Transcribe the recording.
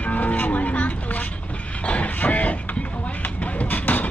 เอาไว้สามตัว